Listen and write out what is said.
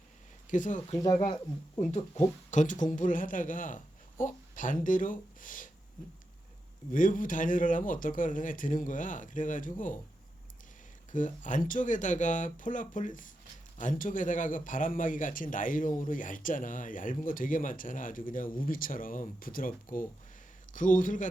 그래서 그러다가 문득 건축 공부를 하다가 반대로 외부 단열을 하면 어떨까 그런 생각이 드는 거야. 그래가지고 그 안쪽에다가 폴라폴 안쪽에다가 그 바람막이 같이 나이론으로 얇잖아. 얇은 거 되게 많잖아. 아주 그냥 우비처럼 부드럽고 그 옷을.